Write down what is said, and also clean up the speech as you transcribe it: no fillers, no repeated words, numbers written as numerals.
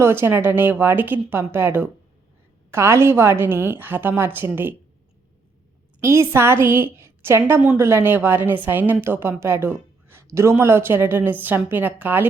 లోచనుడనే వాడికి పంపాడు. కాళీ వాడిని హతమార్చింది. ఈసారి చండముండులనే వారిని సైన్యంతో పంపాడు. ధూమ్రలోచనుడిని చంపిన కాళి.